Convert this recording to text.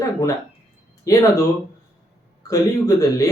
ಗುಣ. ಏನದು? ಕಲಿಯುಗದಲ್ಲಿ.